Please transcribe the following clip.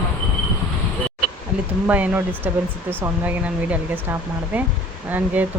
ಅಲ್ಲಿ ತುಂಬ ಏನೋ ಡಿಸ್ಟರ್ಬೆನ್ಸ್ ಇತ್ತು. ಸೊ ಹಂಗಾಗಿ ನಾನು ವೀಡಿಯೋ ಅಲ್ಲಿಗೆ ಸ್ಟಾಪ್ ಮಾಡಿದೆ. ನನಗೆ.